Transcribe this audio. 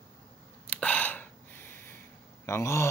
然后。